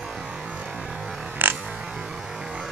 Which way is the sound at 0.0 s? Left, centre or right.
Centre.